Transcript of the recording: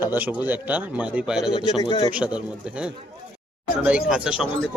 সাদা সবুজ একটা মাদি পায়রা, যত সম্ভব চোখ সাদার মধ্যে। হ্যাঁ, আপনারা এই খাঁচা সম্বন্ধে।